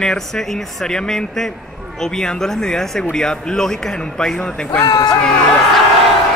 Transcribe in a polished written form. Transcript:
Innecesariamente obviando las medidas de seguridad lógicas en un país donde te encuentres.